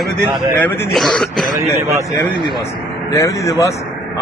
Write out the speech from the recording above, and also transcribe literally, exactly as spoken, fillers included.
Revathi Revathi Niwas. Revathi Niwas. Revathi Niwas. Revathi Niwas.